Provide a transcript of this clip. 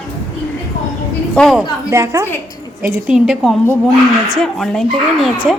ও দেখা, এই যে তিনটে কম্বো বোন নিয়েছে, অনলাইন থেকে নিয়েছে।